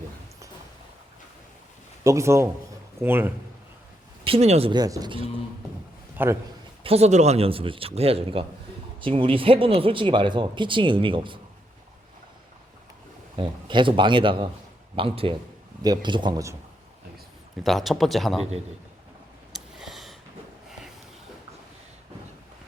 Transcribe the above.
여기서 공을 피는 연습을 해야지. 이렇게 자꾸. 팔을 펴서 들어가는 연습을 자꾸 해야죠. 그러니까 지금 우리 세 분은 솔직히 말해서 피칭의 의미가 없어. 네, 계속 망에다가 망투해야 돼. 내가 부족한 거죠. 알겠습니다. 일단 첫 번째 하나. 네네네.